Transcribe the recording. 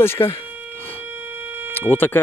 Вот такая.